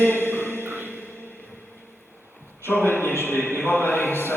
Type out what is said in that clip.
Çok ilginçti. İmam Aleyhisselam.